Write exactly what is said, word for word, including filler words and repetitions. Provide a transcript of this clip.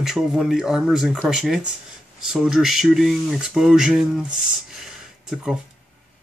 Control of one of the armors in Crushing Eight. Soldiers shooting, explosions. Typical.